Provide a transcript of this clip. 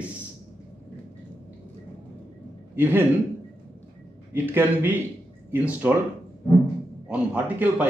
Even it can be installed on vertical.